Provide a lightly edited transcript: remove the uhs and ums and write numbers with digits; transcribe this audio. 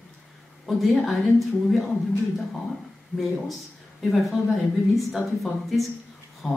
Og det er en tro vi alle burde ha med oss. I hvert fall være bevisst at vi faktisk har.